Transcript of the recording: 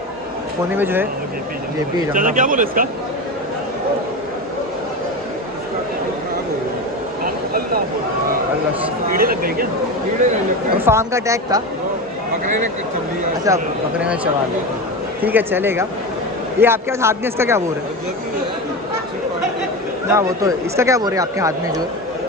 कोने में जो है जेपी। चाचा क्या बोले इसका? कीड़े लग गए क्या? कीड़े नहीं लग गए। और फार्म का टैग था बकरे ने चल लिया। अच्छा, बकरे ने चबा लिया, ठीक है चलेगा। ये आपके हाथ में इसका क्या बोल रहे हैं ना? वो तो इसका क्या बोल रहे हैं आपके हाथ में जो?